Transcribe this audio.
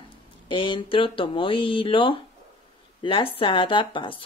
Entro, tomo hilo, lazada, paso.